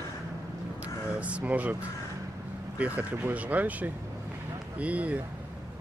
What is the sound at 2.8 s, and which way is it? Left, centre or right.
Speech, right.